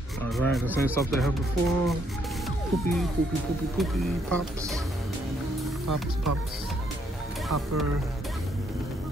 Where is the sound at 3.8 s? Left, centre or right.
Centre.